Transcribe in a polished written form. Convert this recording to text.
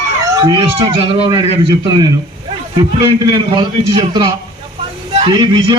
మీ ఇష్టం చంద్రబాబు నాయుడు గారికి చెప్తున్నా నేను. ఇప్పుడేంటి, నేను మొదటి నుంచి చెప్తున్నా, ఈ విజయ.